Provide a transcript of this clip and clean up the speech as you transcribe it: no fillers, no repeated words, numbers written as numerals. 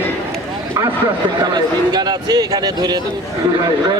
আস্তে আস্তে খেলায় সিঙ্গার আছে এখানে ধরে ফিরে আসবেন।